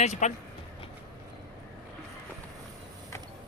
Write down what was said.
Si Pal.